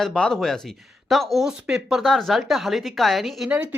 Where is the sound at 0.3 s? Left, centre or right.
Centre.